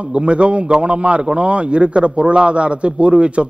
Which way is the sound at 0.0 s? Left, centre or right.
Right.